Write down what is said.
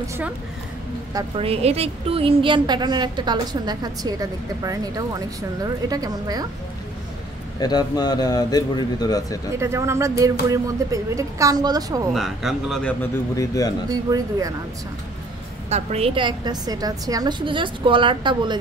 Collection. তারপরে এটা একটু ইন্ডিয়ান প্যাটার্নের একটা কালেকশন দেখাচ্ছি, এটা দেখতে পারেন, এটাও অনেক সুন্দর। এটা কেমন ভাইয়া? এটা আপনার 1.5 ভরির ভিতরে আছে। এটা এটা যেমন আমরা 1.5 ভরির মধ্যে পেয়ে যাবো। এটা কি কান গলা সহ? না, কান গলা দিয়ে আপনার 2 ভরি 2 আনা। 2 ভরি 2 আনা, আচ্ছা। তারপরে এটা একটা সেট আছে, আমরা শুধু জাস্ট গলারটা বলে।